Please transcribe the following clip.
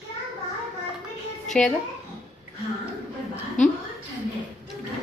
Shreya? ಹ್ಞೂ.